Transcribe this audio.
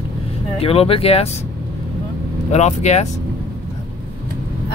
Okay. Give it a little bit of gas. Let off the gas.